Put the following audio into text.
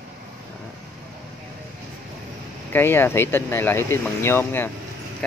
Cái thủy tinh này là thủy tinh bằng nhôm nha.